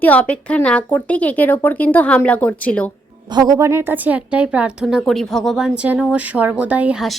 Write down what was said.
অপেক্ষা না করতেই কেকের ওপর কিন্তু হামলা করছিল। ভগবানের কাছে একটাই প্রার্থনা করি, ভগবান যেন ও সর্বদাই হাসি।